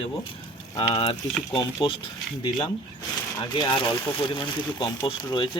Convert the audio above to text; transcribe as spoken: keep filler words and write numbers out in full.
দেবো। আর কিছু কম্পোস্ট দিলাম আগে, আর অল্প পরিমাণ কিছু কম্পোস্ট রয়েছে।